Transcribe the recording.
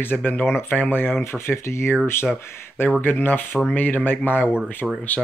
They've been doing it family owned for 50 years, so they were good enough for me to make my order through. So